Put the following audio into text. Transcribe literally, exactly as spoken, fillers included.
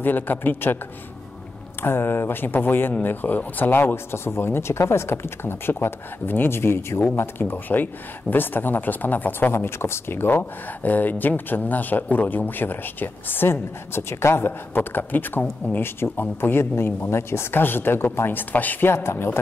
Wiele kapliczek właśnie powojennych, ocalałych z czasu wojny. Ciekawa jest kapliczka na przykład w Niedźwiedziu Matki Bożej, wystawiona przez pana Wacława Mieczkowskiego, dziękczynna, że urodził mu się wreszcie syn. Co ciekawe, pod kapliczką umieścił on po jednej monecie z każdego państwa świata. Miał